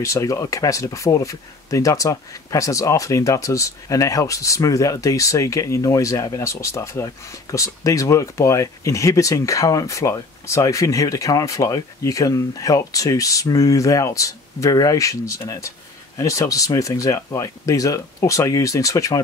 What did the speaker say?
So you've got a capacitor before the inductor, capacitors after the inductors, and that helps to smooth out the DC, get any noise out of it, that sort of stuff. Because these work by inhibiting current flow. So if you inhibit the current flow, you can help to smooth out variations in it. And this helps to smooth things out. Like these are also used in switch mode.